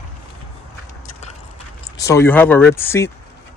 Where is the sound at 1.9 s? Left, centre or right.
Centre.